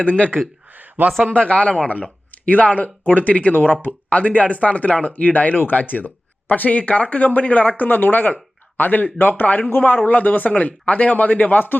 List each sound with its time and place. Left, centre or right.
0.0 s speech: left
0.7 s a sound: right
1.3 s speech: left
3.5 s speech: left
4.1 s speech: left
7.9 s speech: left